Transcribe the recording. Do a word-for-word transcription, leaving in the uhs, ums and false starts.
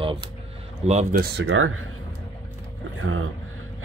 Love, love this cigar. Uh,